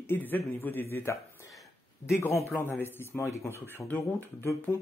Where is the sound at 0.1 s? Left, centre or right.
Left.